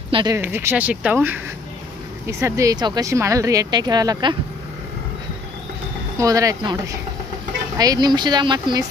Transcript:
ನಡ್ರಿ, ರಿಕ್ಷಾ ಸಿಗ್ತಾವೆ. ಈ ಸದ್ಯ ಚೌಕಾಶಿ ಮಾಡಲ್ರಿ, ಎಟ್ಟೆ ಕೇಳಲಕ್ಕ ಹೋದ್ರಾಯ್ತು ನೋಡ್ರಿ. 5 ನಿಮಿಷದಾಗ ಮತ್ತೆ ಮಿಸ್.